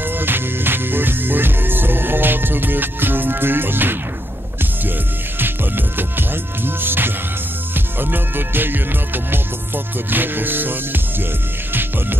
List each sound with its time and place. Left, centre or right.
0.0 s music: right
5.4 s music: right